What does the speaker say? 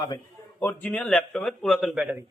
পাবেন, অরিজিনাল ল্যাপটপের পুরাতন ব্যাটারি।